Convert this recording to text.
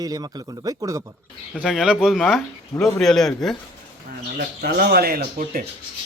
எளிய மக்களுக்கு கொண்டு போய் கொடுக்க போகிறோம். சாங்க இலை போதுமா? இவ்வளோ பெரிய இலையா இருக்குது. நல்லா தலை வலையில போட்டு.